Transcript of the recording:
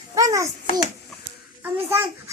Ben hastayım. Ama sen.